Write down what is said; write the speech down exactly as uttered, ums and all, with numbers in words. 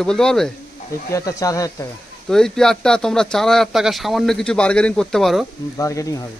বলতে পারবে? এই পেয়ারটা চার হাজার টাকা। তো এই পেয়ারটা তোমরা চার হাজার টাকা, সামান্য কিছু বার্গেনিং করতে পারো। বার্গেনিং হবে।